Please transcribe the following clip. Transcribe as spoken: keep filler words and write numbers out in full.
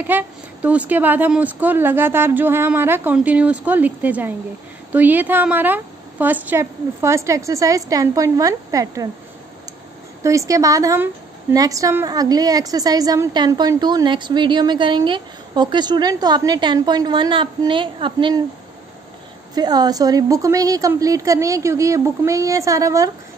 है। तो उसके बाद हम उसको लगातार जो है हमारा कंटिन्यू उसको लिखते जाएंगे। तो ये था हमारा first chap first exercise ten point one pattern. तो इसके बाद हम नेक्स्ट हम अगले एक्सरसाइज हम ten point two next video में करेंगे। ओके स्टूडेंट, तो आपने ten point one आपने अपने सॉरी बुक में ही कंप्लीट करनी है, क्योंकि ये बुक में ही है सारा वर्क।